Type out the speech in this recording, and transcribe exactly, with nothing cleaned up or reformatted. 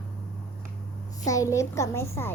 ใส่เล็บกับไม่ใส่